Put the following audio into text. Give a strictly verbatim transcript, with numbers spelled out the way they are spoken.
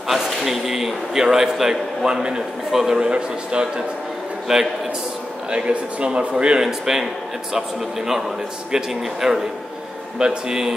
Asked me, he, he arrived like one minute before the rehearsal started. Like it's, I guess it's normal for here in Spain. It's absolutely normal. It's getting early, but he.